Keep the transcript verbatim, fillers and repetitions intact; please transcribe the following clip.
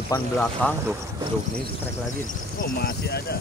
Depan belakang tuh, tuh nih strike lagi. Oh, masih ada.